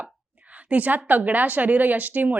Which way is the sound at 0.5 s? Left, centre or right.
Right.